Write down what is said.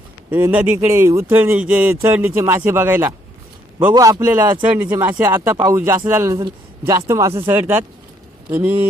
नदीकडे उथळणीचे चढणीचे मासे बघायला. बघू आपल्याला चढणीचे मासे. आता पाऊस जास्त झाल्यानंतर जास्त मासे चढतात आणि.